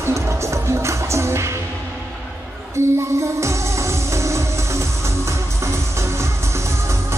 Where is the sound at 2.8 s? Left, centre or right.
Right.